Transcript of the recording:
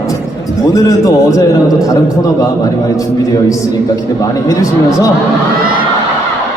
오늘은 또 어제랑 또 다른 코너가 많이 많이 준비되어 있으니까 기대 많이 해주시면서.